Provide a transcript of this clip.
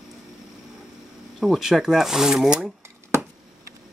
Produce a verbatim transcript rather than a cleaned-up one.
So we'll check that one in the morning.